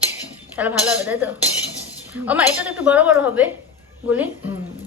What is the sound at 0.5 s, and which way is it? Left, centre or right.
A woman's voice, centre.